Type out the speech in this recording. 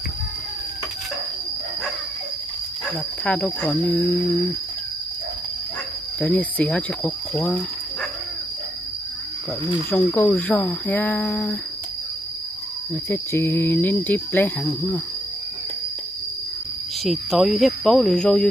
Là tha đâu còn cho nên xì chỉ khó khó có nó rong câu rõ ha nó sẽ chỉ nên đi plei hàng ha chỉ tao yêu hết bao rồi rồi.